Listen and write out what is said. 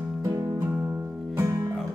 I